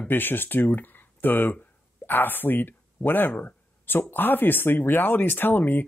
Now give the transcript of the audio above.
Ambitious dude, the athlete, whatever. So obviously reality is telling me